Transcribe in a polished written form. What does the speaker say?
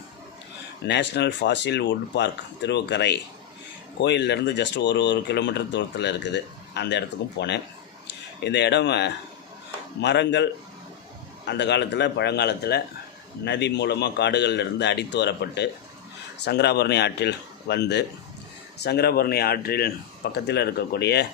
National fossil wood park Thiruvakkarai கோயிலேருந்து just ஒரு kilometre தூரத்தில் இருக்குது. அந்த இடத்துக்கும் போனேன். இந்த இடம் மரங்கள் அந்த காலத்தில் பழங்காலத்தில் நதி மூலமாக காடுகளிலிருந்து அடித்து வரப்பட்டு சங்கராபரணி ஆற்றில் வந்து சங்கராபரணி ஆற்றில் பக்கத்தில் இருக்கக்கூடிய.